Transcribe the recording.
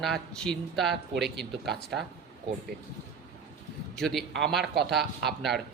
চিন্তা করে কিন্তু কাজটা করবেন। যদি আমার কথা আপনার